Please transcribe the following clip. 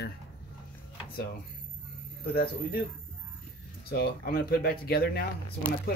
So, but that's what we do. So I'm gonna put it back together now. So when I put